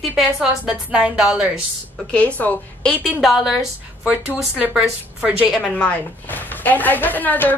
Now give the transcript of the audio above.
Pesos, that's $9. Okay, so $18 for two slippers for JM and mine. And I got another